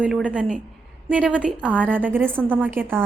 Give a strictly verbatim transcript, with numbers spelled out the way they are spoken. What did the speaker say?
യിലൂടെ തന്നെ നിരവധി ആരാധകരെ സ്വന്തമാക്കിയ.